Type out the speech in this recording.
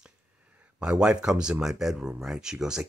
My wife comes in my bedroom, right? She goes, I